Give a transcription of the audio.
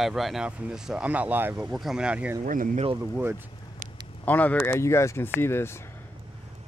Live right now from this, I'm not live, but we're coming out here and we're in the middle of the woods. I don't know if you guys can see this.